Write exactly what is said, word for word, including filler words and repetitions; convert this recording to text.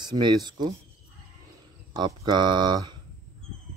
इसमें इसको आपका।